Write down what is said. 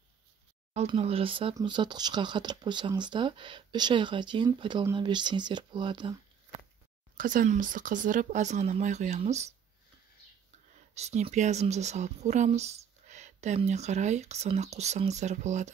Алдын ала жасап, мұздатқышқа қатырып қойсаңыз да 3 айға дейін пайдалана берсеңіздер болады. Қазанымызды қыздырып, аз ғана май құямыз. Үстіне пиязымызды салып қуырамыз. Дәміне қарай қызанақ қоссаңыздар болады.